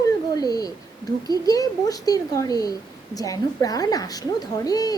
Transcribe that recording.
গলে ঢুকি গে বস্তির ঘরে, যেন প্রাণ আসলো ধরে।